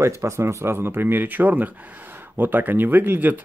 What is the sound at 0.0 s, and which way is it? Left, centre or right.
Speech, right.